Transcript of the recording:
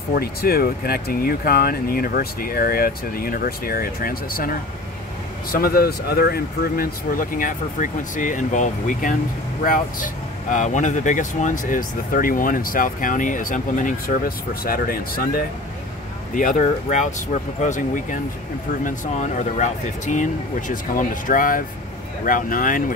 42 connecting UConn and the university area to the University Area Transit Center. Some of those other improvements we're looking at for frequency involve weekend routes. One of the biggest ones is the 31 in South County is implementing service for Saturday and Sunday. The other routes we're proposing weekend improvements on are the Route 15, which is Columbus Drive, Route 9, which